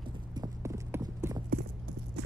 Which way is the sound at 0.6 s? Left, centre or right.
Right.